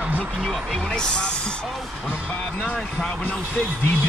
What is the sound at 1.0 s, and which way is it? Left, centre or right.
Speech, left.